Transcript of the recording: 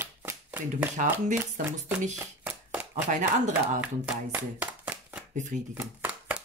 Wenn du mich haben willst, dann musst du mich auf eine andere Art und Weise befriedigen.